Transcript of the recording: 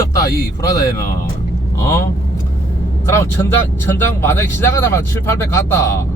없다 이 프라다에는. 어? 그럼 천장 만약에 시작하자마자 7, 800 갔다.